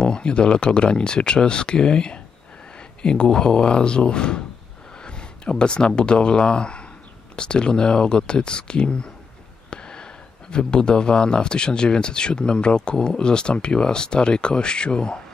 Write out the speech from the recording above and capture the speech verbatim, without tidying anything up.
Niedaleko granicy czeskiej i Głuchołazów. Obecna budowla w stylu neogotyckim, wybudowana w tysiąc dziewięćset siódmym roku, zastąpiła stary kościół.